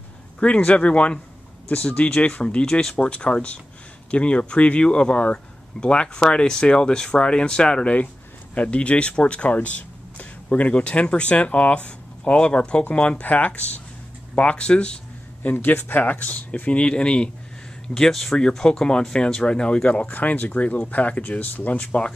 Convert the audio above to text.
Greetings everyone, this is DJ from DJ Sports Cards, giving you a preview of our Black Friday sale this Friday and Saturday at DJ Sports Cards. We're going to go 10% off all of our Pokemon packs, boxes, and gift packs. If you need any gifts for your Pokemon fans right now, we've got all kinds of great little packages, lunch boxes.